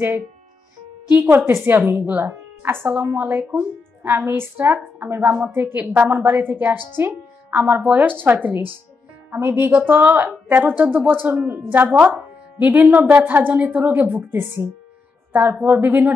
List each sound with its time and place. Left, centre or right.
1.3 s a woman's voice: right